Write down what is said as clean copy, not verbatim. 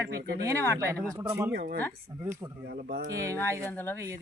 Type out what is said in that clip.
నేనే మాట్లాడినా. ఏం 500 1000.